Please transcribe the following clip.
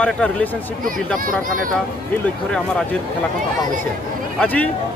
এটা ৰিলেশ্যনশ্বিপটো build up কৰাৰ কাৰণে এটা এই লক্ষ্যৰে আমাৰ আজিৰ খেলাখন পতা হৈছে। আজি।